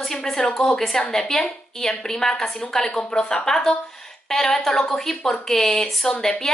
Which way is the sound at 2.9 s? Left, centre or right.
Left.